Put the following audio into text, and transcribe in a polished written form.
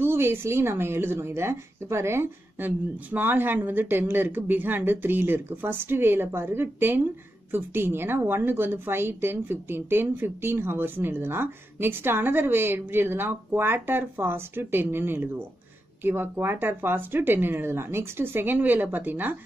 Two வேஸ்லேயும் நம்ம எழுதணும் இதை. இப்போ பாரு, ஸ்மால் ஹேண்ட் வந்து 10ல இருக்குது, பிக் ஹேண்டு 3ல இருக்குது. ஃபர்ஸ்ட் வேல பாருங்க, 10 15. ஏன்னா ஒன்னுக்கு வந்து 5 10 15, 10 15 ஹவர்ஸ்னு எழுதலாம். நெக்ஸ்ட் அனதர் வே எப்படி எழுதலாம்? குவார்ட்டர் ஃபாஸ்ட் 10ன்னு எழுதுவோம். ஓகேவா? குவார்ட்டர் ஃபாஸ்ட் 10ன்னு எழுதலாம். நெக்ஸ்ட் செகண்ட் வேல பார்த்தீங்கன்னா